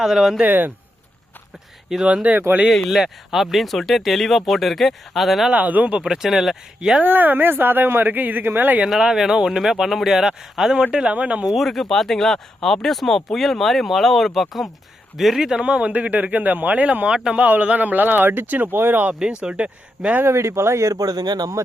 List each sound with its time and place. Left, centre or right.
0.0 s speech: centre
0.4 s speech: right
1.9 s speech: centre
2.3 s speech: right
2.6 s speech: centre
5.5 s speech: right
6.2 s speech: centre
7.0 s speech: right
9.0 s speech: centre
10.9 s speech: right
11.5 s speech: centre; by 18.7 s right
18.7 s speech: right
19.2 s speech: right
20.2 s speech: right